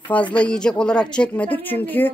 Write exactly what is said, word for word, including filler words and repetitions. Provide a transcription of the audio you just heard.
Fazla yiyecek olarak çekmedik çünkü.